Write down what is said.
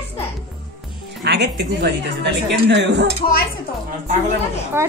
আগের থেকে কুপা দিতেছে, তাহলে কেমন হইব? হয়েছে তো। পাগলের মতো।